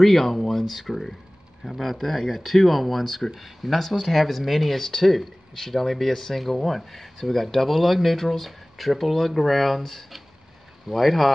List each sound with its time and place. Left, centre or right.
0.0 s speech: centre